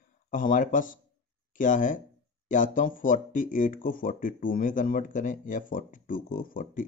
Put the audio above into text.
अब हमारे पास क्या है, या तो हम 48 को 42 में कन्वर्ट करें या 42 को 48।